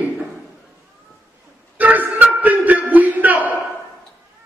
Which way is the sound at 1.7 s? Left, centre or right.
Right.